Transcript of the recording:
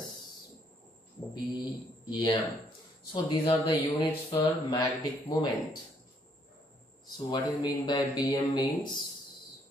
BM. So these are the units for magnetic moment. So what is mean by BM means?